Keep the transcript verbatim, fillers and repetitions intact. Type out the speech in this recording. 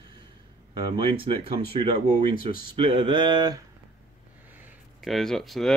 Uh, my internet comes through that wall into a splitter there, goes up to there.